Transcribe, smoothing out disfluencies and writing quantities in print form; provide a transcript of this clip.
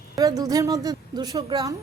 এবার দুধের মধ্যে 200 গ্রাম।